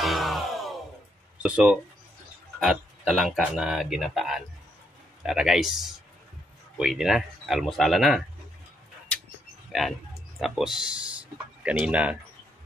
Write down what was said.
Suso at talangka na ginataan. Tara guys, pwede na, almusala na. Yan. Tapos kanina.